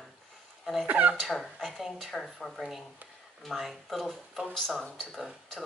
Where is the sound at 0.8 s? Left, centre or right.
Right.